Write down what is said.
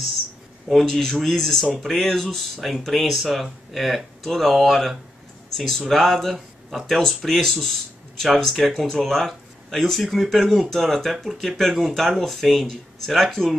Onde juízes são presos, a imprensa é toda hora censurada, até os preços o Chávez quer controlar. Aí eu fico me perguntando, até porque perguntar não ofende, será que o